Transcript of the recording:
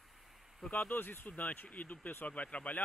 Por causa dos estudantes e do pessoal que vai trabalhar.